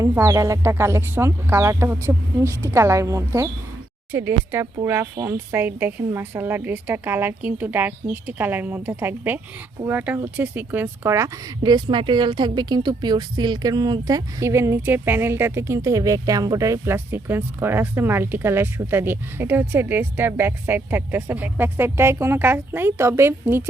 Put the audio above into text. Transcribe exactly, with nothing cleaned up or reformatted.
Viral একটা collection. কালারটা হচ্ছে মিষ্টি কালারের মধ্যে। ড্রেসটা পুরা ফ্রন্ট সাইড দেখেন মাশাআল্লাহ, ড্রেসটার কালার কিন্তু ডার্ক মিষ্টি কালারের মধ্যে থাকবে। পুরাটা হচ্ছে সিকোয়েন্স করা। ড্রেস ম্যাটেরিয়াল থাকবে কিন্তু পিওর সিল্কের মধ্যে। ইভেন নিচের প্যানেলটাতে কিন্তু হেভি একটা embroidery plus sequence করা আছে মাল্টি কালার সুতা দিয়ে। এটা হচ্ছে ড্রেসটার ব্যাক সাইড থাকতেছে। ব্যাক সাইডটায় কোনো কাজ নাই, তবে নিচে।